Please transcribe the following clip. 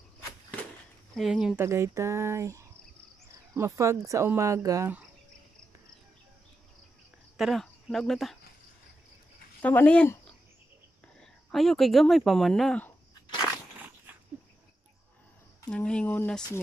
Ayan yung Tagaytay. Mafag sa umaga. Tara, naog na ta. Tama na yan. Ayaw kay gamay pa man na. Nanghingunas mi.